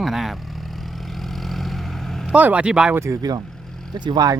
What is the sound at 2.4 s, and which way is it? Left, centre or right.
Speech, right.